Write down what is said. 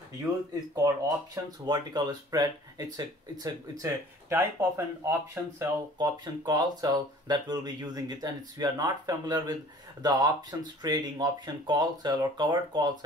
use is called options vertical spread. It's a type of an option sell, option call sell that we'll be using it. And if you are not familiar with the options trading, option call sell or covered call sell,